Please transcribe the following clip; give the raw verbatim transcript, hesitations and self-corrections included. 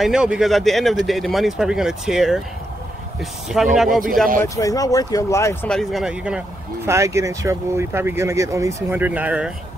I know, because at the end of the day, the money's probably gonna tear. It's, it's probably not gonna be that much. It's not worth your life. Somebody's gonna, you're gonna mm. probably get in trouble. You're probably gonna get only two hundred naira.